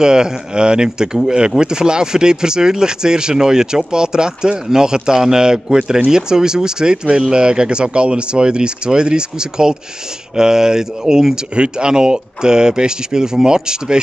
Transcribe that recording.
Nimmt einen guten Verlauf für dich persönlich. Zuerst einen neuen Job antreten, nachher dann gut trainiert, so wie es aussieht, weil gegen St. Gallen ein 32-32 rausgeholt. Und heute auch noch der beste Spieler vom Match, der beste.